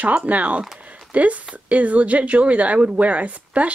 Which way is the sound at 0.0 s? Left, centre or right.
Right.